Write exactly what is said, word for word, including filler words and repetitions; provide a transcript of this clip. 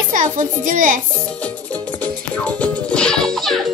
Myself, let's do this.